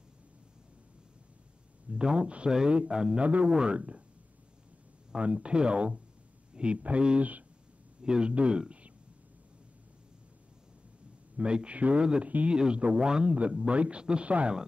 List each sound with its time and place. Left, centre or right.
1.9 s speech: centre
3.3 s speech: right
5.1 s speech: right
11.3 s speech: right